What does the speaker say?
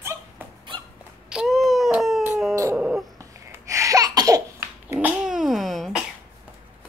Oh.